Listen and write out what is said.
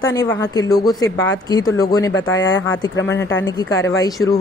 ने वहां के लोगों से बात की तो लोगों ने बताया यहाँ अतिक्रमण हटाने की कार्रवाई शुरू।